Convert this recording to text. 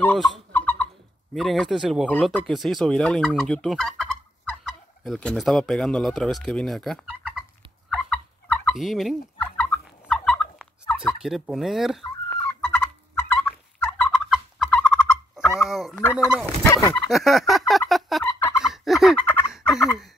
Amigos, miren, este es el guajolote que se hizo viral en YouTube. El que me estaba pegando la otra vez que vine acá. Y miren, se quiere poner. Ah, no, no, no.